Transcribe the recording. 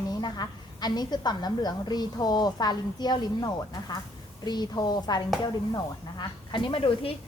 นี้นะคะ อันนี้คือต่อมน้ำเหลือง retropharyngeal lymph node นะคะ retropharyngeal lymph node นะคะ คราวนี้มาดูที่